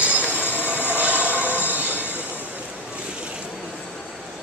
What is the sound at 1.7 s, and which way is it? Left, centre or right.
Train, right.